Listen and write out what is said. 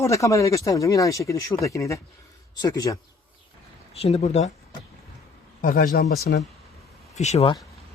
Orada kamerayla göstermeyeceğim. Yine aynı şekilde şuradakini de sökeceğim. Şimdi burada bagaj lambasının fişi var.